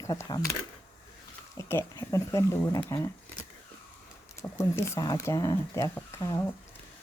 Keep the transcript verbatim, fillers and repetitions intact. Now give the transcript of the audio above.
เขาทำแกะให้เพื่อนๆดูนะคะ ขอบคุณพี่สาวจ้าแต่เอากับข้าว